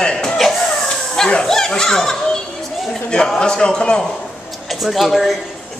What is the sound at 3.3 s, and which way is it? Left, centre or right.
Speech, centre.